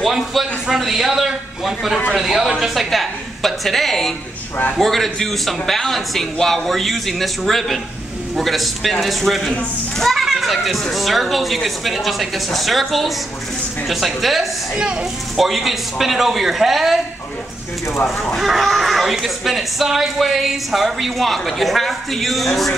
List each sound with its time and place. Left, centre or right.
0.0 s speech: centre
18.2 s speech: centre